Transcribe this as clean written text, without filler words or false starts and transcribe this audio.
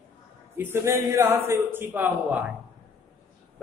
इसमें भी रहस्य छिपा हुआ है।